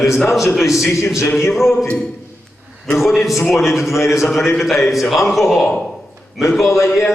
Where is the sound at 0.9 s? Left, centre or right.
Left.